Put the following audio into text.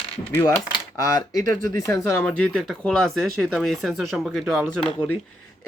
Viewers. আর এটার যদি sensor আমার যেহেতু একটা খোলা আছে, সেহেতু আমি এই সেন্সর সম্পর্কে একটু আলোচনা করি।